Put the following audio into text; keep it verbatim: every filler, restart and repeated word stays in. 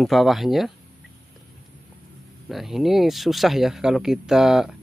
Bawahnya. Nah, ini susah ya kalau kita.